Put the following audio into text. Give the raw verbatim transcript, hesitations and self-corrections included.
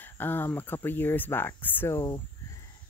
um, a couple years back. So.